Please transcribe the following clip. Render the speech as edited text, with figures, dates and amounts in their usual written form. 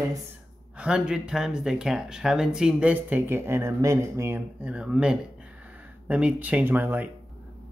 This 100 times the cash. Haven't seen this ticket in a minute, man. In a minute. Let me change my light.